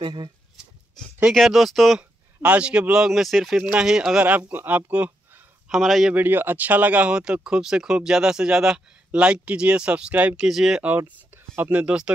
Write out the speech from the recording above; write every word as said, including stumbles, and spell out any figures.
हैं। ठीक है दोस्तों, आज के ब्लॉग में सिर्फ इतना ही। अगर आपको आपको हमारा ये वीडियो अच्छा लगा हो तो खूब से खूब ज़्यादा से ज़्यादा लाइक कीजिए, सब्सक्राइब कीजिए और अपने दोस्तों।